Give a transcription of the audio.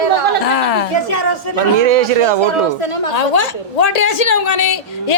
మరి మీరే వేసిరు కదా ఓట్లు. ఓటు వేసినాం కానీ.